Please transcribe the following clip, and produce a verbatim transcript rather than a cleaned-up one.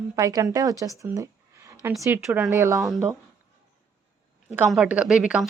పైకంటే వచ్చేస్తుంది. And seat చూడండి ఎలా ఉందో, కంఫర్ట్గా, బేబీ కంఫర్ట్.